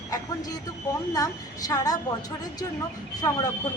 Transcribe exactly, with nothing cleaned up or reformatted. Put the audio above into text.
এখন যেহেতু কম দাম, সারা বছরের জন্য সংরক্ষণ।